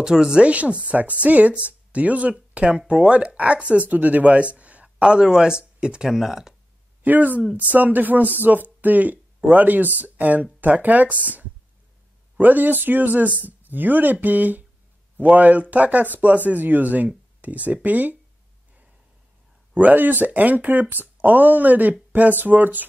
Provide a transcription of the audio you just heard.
Authorization succeeds, the user can provide access to the device, otherwise it cannot. Here is some differences of the Radius and tacacs. Radius uses UDP, while tacacs Plus is using TCP. Radius encrypts only the passwords